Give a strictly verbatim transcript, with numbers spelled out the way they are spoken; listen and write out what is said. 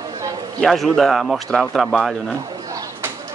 Que ajuda a mostrar o trabalho, né?